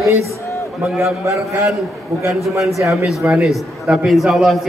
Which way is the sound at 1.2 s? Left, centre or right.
Right.